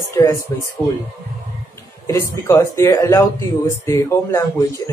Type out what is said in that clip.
Stressed by school. It is because they are allowed to use their home language in